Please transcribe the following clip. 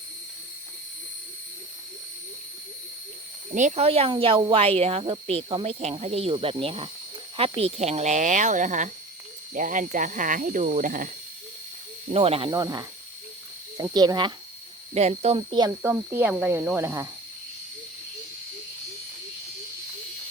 อันนี้เขายังเยาว์วัยอยู่นะคะคือปีกเขาไม่แข็งเขาจะอยู่แบบนี้ค่ะ ถ้าปีกแข็งแล้วนะคะ เดี๋ยวอันจะพาให้ดูนะคะ โน่นนะคะโน่นค่ะ สังเกตไหมคะ เดินต้มเตี้ยมต้มเตี้ยมกันอยู่โน่นนะคะ